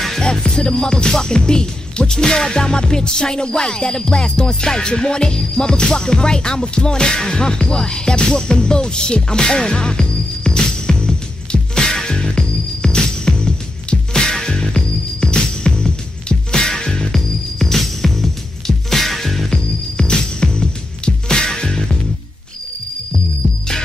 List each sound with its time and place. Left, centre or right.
0.2 s music: left
17.1 s music: centre
19.5 s music: left